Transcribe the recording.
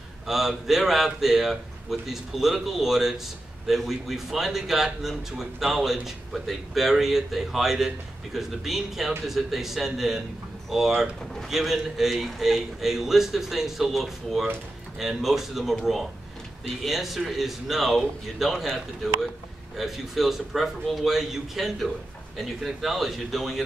They're out there with these political audits that we've finally gotten them to acknowledge, but they bury it, they hide it, because the bean counters that they send in are given a list of things to look for, and most of them are wrong. The answer is no, you don't have to do it. If you feel it's a preferable way, you can do it. And you can acknowledge you're doing it.